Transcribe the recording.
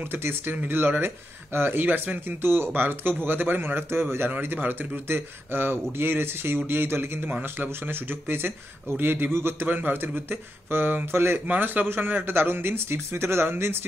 মুহূর্তে টেস্টের মিডল অর্ডারে। এই ব্যাটসম্যান কিন্তু ভারতকেও ভোগাতে পারে। মনে রাখতে হবে জানুয়ারিতে ভারতের বিরুদ্ধে ওডিআই রয়েছে, সেই ওডিআই দলে কিন্তু মার্নাস লাবুশেনের সুযোগ পেয়েছেন, ওডিআই ডেবিউ করতে পারেন ভারতের বিরুদ্ধে। ফলে মার্নাস লাবুশেনের একটা দারুণ দিন, স্টিভ স্মিথেরও দারুণ দিন। স্টিভ